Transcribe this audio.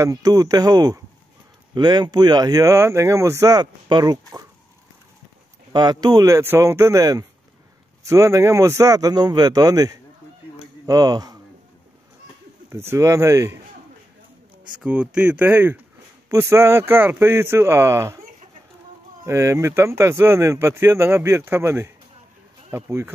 Kan tu te ho Lengpuiah hian engemaw zat paruk ah tu leh chhawng te nen chuan engemaw zat an awm ve tawh a ni. Aw tichuan hei scooty te hei Pu Sanga car phei hi chu ah mi tam tak chuanin Pathian anga biak tham a ni a pui.